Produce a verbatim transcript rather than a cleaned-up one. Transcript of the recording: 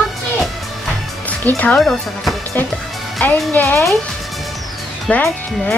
次タオルを探していきたいと。あいね。マジね。